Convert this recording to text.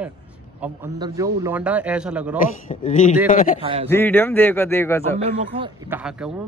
अब अंदर जो लौंडा ऐसा लग रहा हो, देखो दिखाया ऐसा। वीडियो में देखो देखो सब। अब मैं मखा कहा कहूँ।